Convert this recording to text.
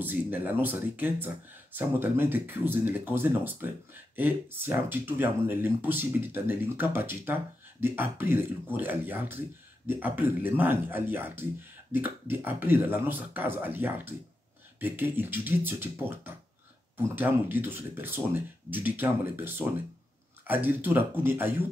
Nella nostra ricchezza, siamo talmente chiusi nelle cose nostre e ci troviamo nell'impossibilità, nell'incapacità di aprire il cuore agli altri, di aprire le mani agli altri, di aprire la nostra casa agli altri, perché il giudizio ci porta. Puntiamo il dito sulle persone, giudichiamo le persone, addirittura alcuni aiuti.